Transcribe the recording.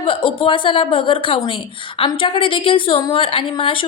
उपवासाला भगर खाऊ नये. आमच्याकडे देखील सोमवार आणि महाशिवरात्री.